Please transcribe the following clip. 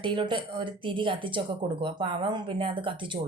ചട്ടിയിലോട്ട് ഒരു തിരി കത്തിച്ചൊക്കെ കൊടുക്കും. അപ്പോൾ അവൻ പിന്നെ അത് കത്തിച്ചോളും.